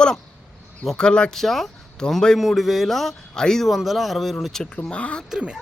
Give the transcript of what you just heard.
1,93,562 చెట్లు మాత్రమే.